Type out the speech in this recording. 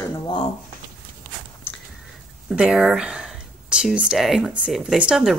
In the wall. There Tuesday, let's see, they still have their